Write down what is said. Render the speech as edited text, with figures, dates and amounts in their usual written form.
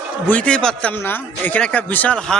বুঝতেই পারতাম না এখানে একটা বিশাল হাট।